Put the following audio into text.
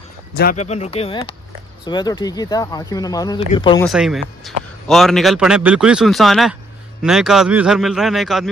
जहाँ पे अपन रुके हुए हैं। सुबह तो ठीक ही था, आंखें में न मारूँ तो गिर पड़ूंगा सही में। और निकल पड़े, बिल्कुल ही सुनसान है, न एक आदमी उधर मिल रहा है, न एक आदमी।